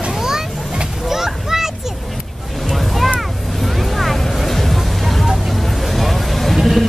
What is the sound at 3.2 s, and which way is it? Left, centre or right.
Vehicle, centre.